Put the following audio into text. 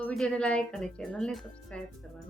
વિડીયોને લાઈક અને ચેનલને સબસ્ક્રાઈબ કરવાનું.